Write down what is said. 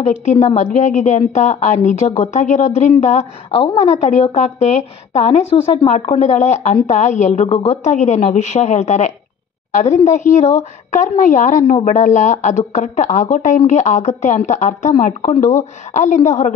ವ್ಯಕ್ತಿಯಿಂದ ಮದುವೆ ಆಗಿದೆ ಅಂತ ಆ ನಿಜ ಗೊತ್ತಾಗಿರೋದ್ರಿಂದ ಅವಮಾನ ತಡೆಯೋಕ್ಕಾಗದೆ ತಾನೇ ಸೂಸೈಡ್ ಮಾಡ್ಕೊಂಡಿದ್ದಾಳೆ ಅಂತ ಎಲ್ರಿಗೂ ಗೊತ್ತಾಗಿದೆ ಅನ್ನೋ ವಿಷಯ ಹೇಳ್ತಾರೆ. ಅದರಿಂದ ಹೀರೋ ಕರ್ಮ ಯಾರನ್ನೂ ಬಿಡಲ್ಲ, ಅದು ಕರೆಕ್ಟ್ ಆಗೋ ಟೈಮ್ಗೆ ಆಗುತ್ತೆ ಅಂತ ಅರ್ಥ ಮಾಡಿಕೊಂಡು ಅಲ್ಲಿಂದ ಹೊರಗಡೆ.